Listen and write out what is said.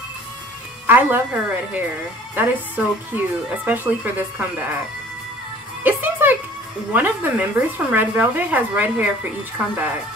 I love her red hair. That is so cute, especially for this comeback. It seems like one of the members from Red Velvet has red hair for each comeback.